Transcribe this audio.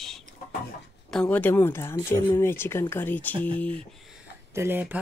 དང་གོ་བདེ་མོ་ད་ཨམ་ཅེ་མེ་མེ་ཅི་ཀན་ཀ་རི་ཅིག། དེ་ལས་ཕ།